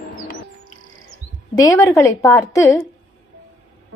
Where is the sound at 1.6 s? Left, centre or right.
Centre.